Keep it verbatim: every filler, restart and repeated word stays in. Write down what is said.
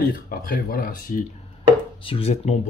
Litres. Après, voilà, si, si vous êtes nombreux.